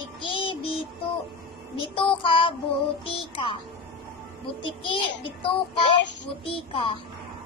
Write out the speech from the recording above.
Butiki, bituka, butika. Butiki, bituka, butika.